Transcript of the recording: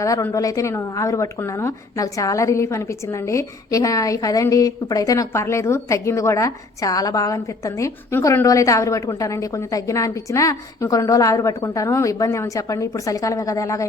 కదా, 2 రోజులు అయితే నేను ఆవిరి పట్టుకున్నాను. నాకు చాలా రిలీఫ్ అనిపించిందండి. ఇక అదండి, ఇప్పుడైతే నాకు పర్లేదు, తగ్గింది కూడా, చాలా బాగా అనిపిస్తుంది. ఇంకో 2 రోజులు అయితే ఆవిరి పట్టుకుంటానండి. కొంచెం తగ్గినా అనిపించినా ఇంకో 2 రోజులు ఆవిరి పట్టుకుంటాను. ఇబ్బంది ఏమని చెప్పండి, ఇప్పుడు చలికాలమే కదా, ఎలాగ.